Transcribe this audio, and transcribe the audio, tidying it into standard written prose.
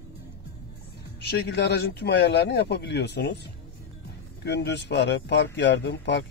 Şu şekilde aracın tüm ayarlarını yapabiliyorsunuz. Gündüz farı, park yardım, park